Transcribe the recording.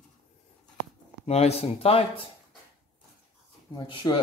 Nice and tight. Make sure